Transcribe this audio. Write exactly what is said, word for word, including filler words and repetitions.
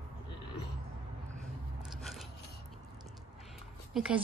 Because